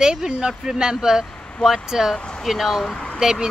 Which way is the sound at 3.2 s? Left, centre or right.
Centre.